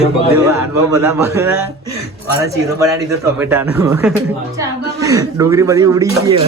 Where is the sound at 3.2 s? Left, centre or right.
Centre.